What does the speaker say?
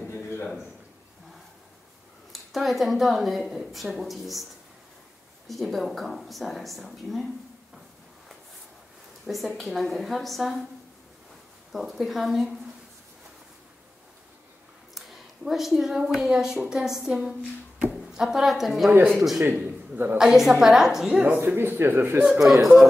Nie bierzemy. Trochę ten dolny przewód jest ździebełko. Zaraz zrobimy. Wysepki Langerhansa. Poodpychamy. Właśnie żałuję, Jasiu, ten z tym aparatem miał być. No jest tu siedzi. Zaraz. A jest aparat? No oczywiście, że wszystko jest.